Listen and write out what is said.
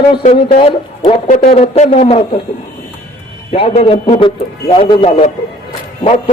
ಸಂವಿಧಾನ ಒಪ್ಕೋತಾರಂತ ನಾ ಮಾತಾಡ್ತೀನಿ. 200 MP ಬಿತ್ತು, 240 ಮತ್ತು.